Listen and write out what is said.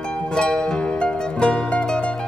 (no speech)